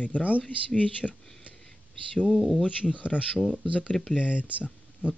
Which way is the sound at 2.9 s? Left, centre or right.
Left.